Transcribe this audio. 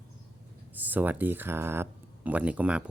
สวัสดีครับ วันนี้ก็มาพ